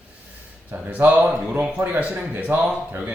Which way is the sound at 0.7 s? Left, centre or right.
Right.